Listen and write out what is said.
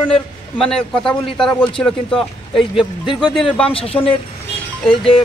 মানে কথা বলি তারা বলছিল, কিন্তু এই দীর্ঘদিনের বাম শাসনের এই যে।